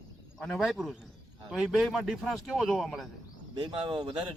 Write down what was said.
અને વાપર્યું છે, તો એ બેમાં ડિફરન્સ કેવો જોવા મળે છે? બેમાં વધારે.